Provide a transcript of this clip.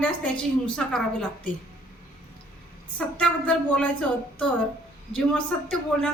त्याची हिंसा करावी लागते. सत्याबद्दल बोलायचं तर जेव्हा सत्य बोलण्यात.